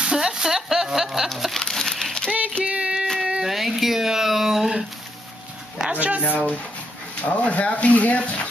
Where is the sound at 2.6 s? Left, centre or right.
Right.